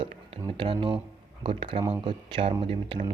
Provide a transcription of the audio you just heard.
तर मित्रांनो, गट क्रमांक 4मध्ये मित्रांनो.